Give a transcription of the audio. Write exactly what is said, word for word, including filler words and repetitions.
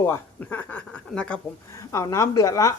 นะครับผมเอาน้ำเดือดละ